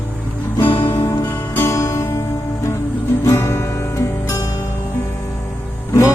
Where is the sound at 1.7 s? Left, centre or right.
Left.